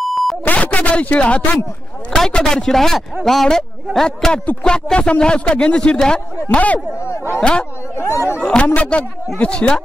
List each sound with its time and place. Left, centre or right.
0.0 s beep: centre
0.5 s speech: left
2.1 s speech: centre
6.5 s speech: left
7.9 s speech: left
8.4 s speech: centre